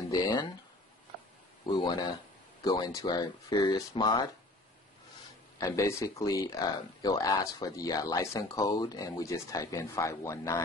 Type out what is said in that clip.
And then we want to go into our Furiousmod, and basically it'll ask for the license code, and we just type in 519.